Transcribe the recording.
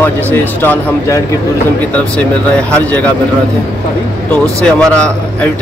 जैसे स्टॉल हम J&K tourism की तरफ से मिल रहे हैं, हर जगह मिल रहे थे, तो उससे हमारा।